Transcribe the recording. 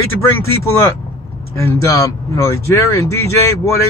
To bring people up. And, you know, Jerry and DJ, boy, they